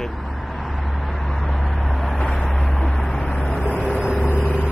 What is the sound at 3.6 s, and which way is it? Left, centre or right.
Vehicle, left.